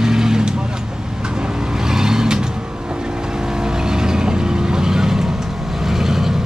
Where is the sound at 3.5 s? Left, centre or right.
Right.